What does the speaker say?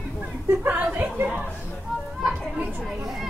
Literally, yeah.